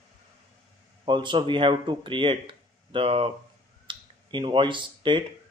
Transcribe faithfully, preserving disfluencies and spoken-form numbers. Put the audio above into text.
Also, we have to create the invoice date.